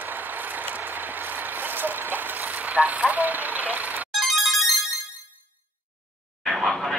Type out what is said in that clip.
稚内行きです。稚内。